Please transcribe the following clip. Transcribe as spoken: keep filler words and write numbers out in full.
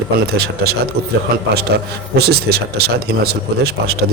তিপ্পান্ন থেকে সাতটা সাত, উত্তরাখণ্ড পাঁচটা পঁচিশ থেকে সাতটা সাত, হিমাচল প্রদেশ পাঁচটা।